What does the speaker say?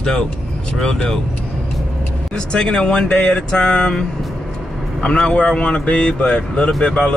Dope. It's real dope. Just taking it one day at a time. I'm not where I want to be, but little bit by